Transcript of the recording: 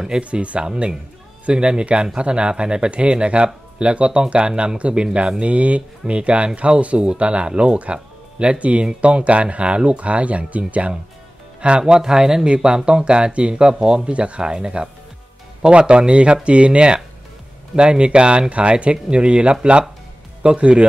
FC31 ซึ่งได้มีการพัฒนาภายในประเทศนะครับ แล้วก็ต้องการนำเครื่องบินแบบนี้มีการเข้าสู่ตลาดโลกครับ และจีนต้องการหาลูกค้าอย่างจริงจัง หากว่าไทยนั้นมีความต้องการจีนก็พร้อมที่จะขายนะครับ เพราะว่าตอนนี้ครับจีนเนี่ย ได้มีการขายเทคโนโลยีลับๆ ก็คือเรือ